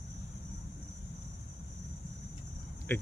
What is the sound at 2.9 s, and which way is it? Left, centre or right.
Speech, centre.